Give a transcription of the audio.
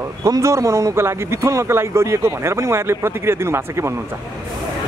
कमजोर बनाउनुको लागि, बिथोल्नको लागि गरिएको भनेर पनि उहाँहरूले प्रतिक्रिया दिनुभएको छ, के भन्नुहुन्छ?